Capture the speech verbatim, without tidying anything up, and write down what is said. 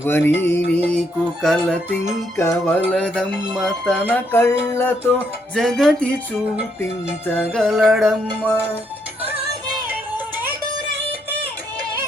వని నీకు కలతింక వలదమ్మ, తన కళ్ళతో జగతి చూపించగలడమ్మా. దేవుడెదురైతే.